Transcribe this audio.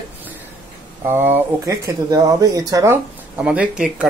ওকে খেতে দেওয়া হবে। এছাড়াও আমাদের কেক।